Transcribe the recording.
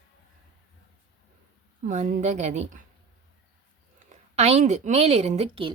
மந்தகதி. 5 மேலிருந்து கீழ்.